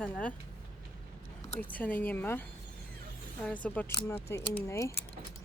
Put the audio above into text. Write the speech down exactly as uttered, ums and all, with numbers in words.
Cenę. I ceny nie ma, ale zobaczymy na tej innej.